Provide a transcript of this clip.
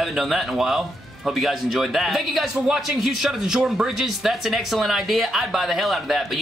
Haven't done that in a while. Hope you guys enjoyed that. Thank you guys for watching. Huge shout out to Jordan Bridges. That's an excellent idea. I'd buy the hell out of that, but